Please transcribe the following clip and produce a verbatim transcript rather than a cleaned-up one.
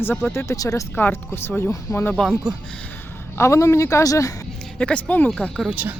Заплатити через картку свою монобанку. А воно мені каже, якась помилка, коротше.